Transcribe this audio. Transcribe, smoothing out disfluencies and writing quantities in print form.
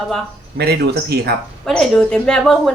บ่ ไม่ได้ดูสักทีครับ บ่ได้ดูแต่แม่เบิ่งมื้อ